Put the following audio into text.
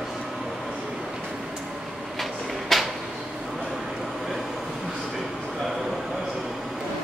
(no speech)